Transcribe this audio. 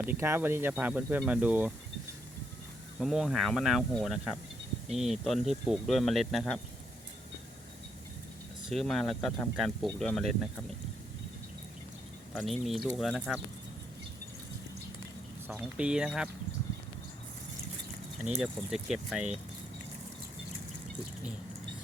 สวัสดีครับวันนี้จะพาเพื่อนๆมาดู มะม่วงหาวมะนาวโหนะครับ นี่ต้นที่ปลูกด้วยเมล็ดนะครับ ซื้อมาแล้วก็ทำการปลูกด้วยเมล็ดนะครับนี่ ตอนนี้มีลูกแล้วนะครับ2 ปีนะครับ อันนี้เดี๋ยวผมจะเก็บไป นี่